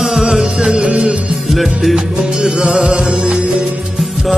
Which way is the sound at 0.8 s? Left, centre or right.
Centre.